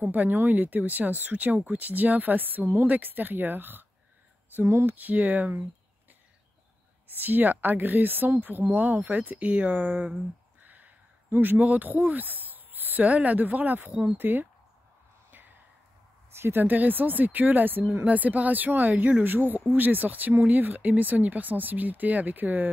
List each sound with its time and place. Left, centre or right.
0.0 s speech: right
4.6 s speech: right
4.8 s speech: right
7.1 s speech: right
16.3 s speech: right